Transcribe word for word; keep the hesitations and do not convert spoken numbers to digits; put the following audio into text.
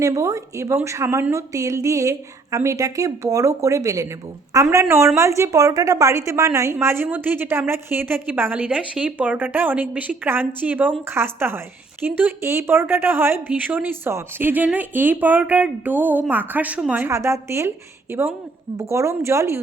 নেব এবং সামান্য তেল দিয়ে আমি এটাকে বড় করে বেলে নেব। আমরা নর্মাল যে পরোটাটা বাড়িতে বানাই, মাঝে মধ্যেই যেটা আমরা খেয়ে থাকি বাঙালিরা, সেই পরোটাটা অনেক বেশি ক্রাঞ্চি এবং খাস্তা হয়, কিন্তু এই পরোটাটা হয় ভীষণই সফট। সেই জন্য এই পরোটার ডো মাখার সময় সাদা তেল এবং গরম জল ইউজ।